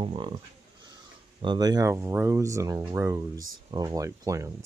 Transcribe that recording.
They have rows and rows of like plants.